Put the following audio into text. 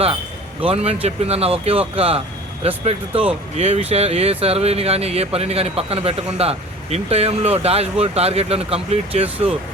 Government చెప్పిందన్న ఒకే ఒక్క రెస్పెక్ట్తో ఏ సర్వేని కానీ ఏ పనిని కానీ పక్కన పెట్టకుండా ఇన్ టైంలో డాష్ బోర్డ్ టార్గెట్లను కంప్లీట్ చేస్తూ.